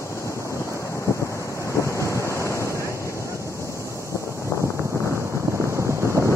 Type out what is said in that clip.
(no speech)